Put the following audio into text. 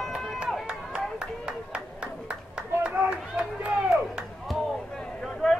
Come on, Knights, let's go!